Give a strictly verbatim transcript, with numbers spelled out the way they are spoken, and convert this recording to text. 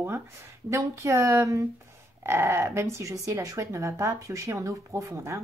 Hein. Donc, euh, euh, même si je sais, la chouette ne va pas piocher en eau profonde. Hein.